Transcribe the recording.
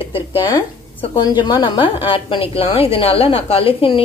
எடுத்திருக்கேன். ஸோ கொஞ்சமாக நம்ம ஆட் பண்ணிக்கலாம். இது நல்லா நான் கழுகுனி.